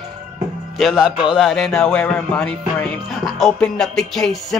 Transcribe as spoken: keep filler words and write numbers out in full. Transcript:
Till I pull out and I wear Armani frames. I open up the case.